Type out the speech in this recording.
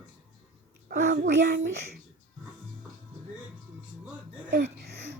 Aa, bu gelmiş. Evet.